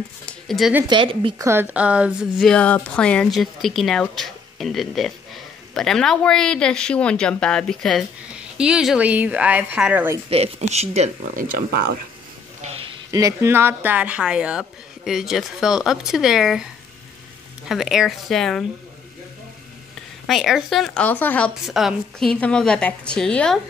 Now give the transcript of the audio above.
It doesn't fit because of the plant just sticking out and then this. But I'm not worried that she won't jump out because usually I've had her like this and she doesn't really jump out. And it's not that high up. It just fell up to there. Have an air stone. My air stone also helps clean some of the bacteria.